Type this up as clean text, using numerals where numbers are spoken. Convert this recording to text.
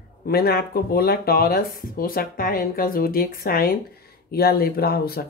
मैंने आपको बोला टॉरस हो सकता है इनका ज़ोडिएक साइन, या लिब्रा हो सकता।